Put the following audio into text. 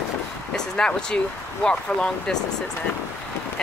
This is not what you walk for long distances in.